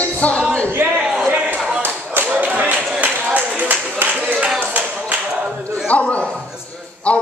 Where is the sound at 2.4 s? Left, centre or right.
Right.